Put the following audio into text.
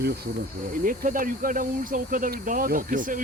Yok şuradan şuradan. Ne kadar yukarıdan vurursa o kadar daha Yok, kısa.